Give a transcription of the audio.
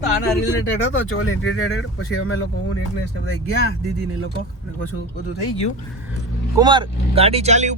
આના રિલેટેડ હતો, ચોલી રિલેટેડ. પછી અમે લોકો, હું ને યજ્ઞેશ ને બધા ગયા, દીદી ને લોકો, ને પછી બધું થઈ ગયું. કુમાર, ગાડી ચાલી.